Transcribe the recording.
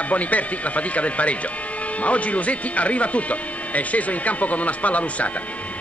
Boniperti la fatica del pareggio. Ma oggi Lusetti arriva tutto. È sceso in campo con una spalla lussata.